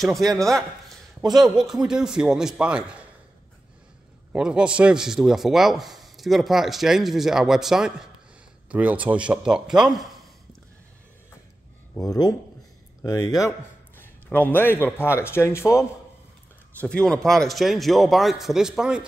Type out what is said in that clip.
Off the end of that. Well, so what can we do for you on this bike? What services do we offer? Well, if you've got a part exchange, visit our website, therealtoyshop.com. There you go. And on there, you've got a part exchange form. So if you want to part exchange your bike for this bike,